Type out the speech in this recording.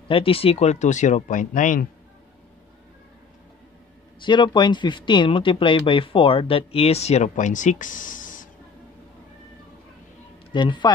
That is equal to 0.9. 0.15 multiplied by 4, that is 0.6. Then 5.